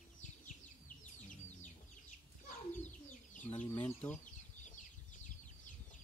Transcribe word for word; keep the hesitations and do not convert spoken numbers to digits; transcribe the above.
Un alimento.